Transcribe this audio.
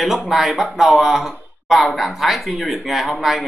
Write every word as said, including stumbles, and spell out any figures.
Lúc này bắt đầu vào trạng thái phiên giao dịch ngày hôm nay.